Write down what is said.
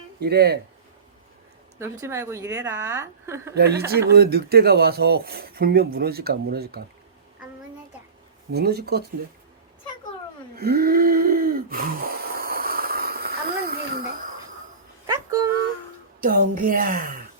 이래. 놀지 말고 일해라. 야, 이 집은 늑대가 와서 훅 불면 무너질까 안 무너질까? 안 무너져. 무너질 것 같은데. 책으로 만들. 안 만지는데. 까꿍. 동그라.